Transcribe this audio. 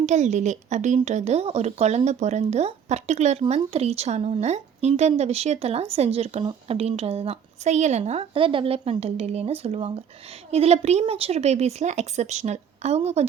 Delay அப்படின்றது ஒரு குழந்த பிறந்து particular month reach ஆனோன்னே இந்தந்த விஷயத்தெல்லாம் செஞ்சுருக்கணும் அப்படின்றது தான். செய்யலைன்னா அதை டெவலப்மெண்டல் டிலேன்னு சொல்லுவாங்க. இதில் ப்ரீமெச்சூர் பேபிஸ்லாம் எக்ஸப்ஷனல். அவங்க கொஞ்சம்.